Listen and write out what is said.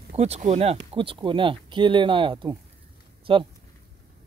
कुछ कोन्या, कुछ कोन्या, के लेण आया तू? चल।